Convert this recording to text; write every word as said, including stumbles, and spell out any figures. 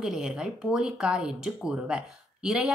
ஆங்கிலேயர்கள் போலிக்கார் என்று கூறுவர். இறையா.